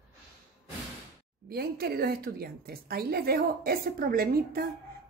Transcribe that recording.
Bien, queridos estudiantes, ahí les dejo ese problemita.